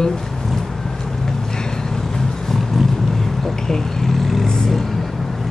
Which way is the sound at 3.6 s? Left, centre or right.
Centre.